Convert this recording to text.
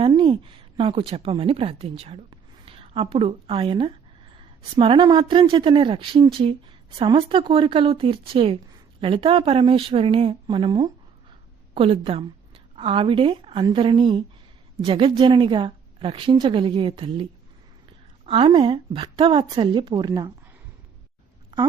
నాకు చెప్పమని ప్రార్థించాడు. అప్పుడు ఆయన స్మరణ మాత్రం చేతనే రక్షించి సమస్త కోరికలు తీర్చే లలితా పరమేశ్వరినే మనము కొలుద్దాం. ఆవిడే అందరినీ జగజ్జననిగా రక్షించగలిగే తల్లి. ఆమె భక్తవాత్సల్య పూర్ణ.